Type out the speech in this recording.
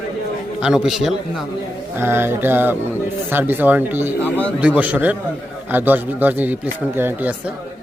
Unofficial. এটা service warranty 2 বছরের আর 10 দিন রিপ্লেসমেন্ট গ্যারান্টি আছে।